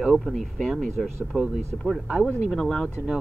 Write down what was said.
Openly families are supposedly supported. I wasn't even allowed to know.